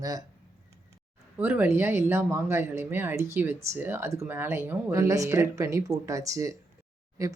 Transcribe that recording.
ஒரு வழியாக எல்லா மாங்காய்களையுமே அடுக்கி வச்சு அதுக்கு மேலேயும் நல்லா ஸ்ப்ரெட் பண்ணி போட்டாச்சு.